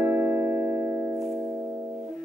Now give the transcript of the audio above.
(no speech)